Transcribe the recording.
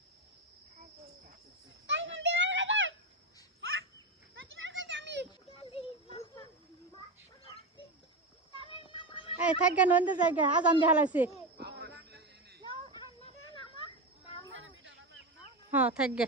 এই থাক নন্দে জায়গা আজান দেখালাইছে। হ্যাঁ থাক।